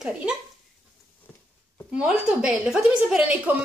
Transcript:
Carina. Molto belle. Fatemi sapere nei commenti.